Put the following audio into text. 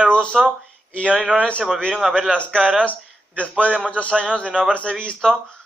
LaRusso y Johnny Lawrence se volvieron a ver las caras después de muchos años de no haberse visto.